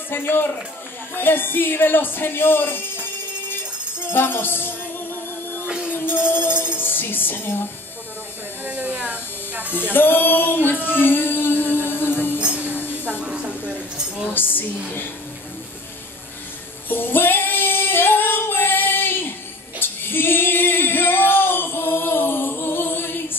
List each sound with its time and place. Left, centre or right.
0.1 s speech: left
3.4 s music: left
5.7 s music: centre
6.0 s music: left
8.6 s electric shaver: right
9.9 s music: left
12.4 s music: centre
13.2 s a sound: centre
14.3 s a sound: left
16.9 s female singing: left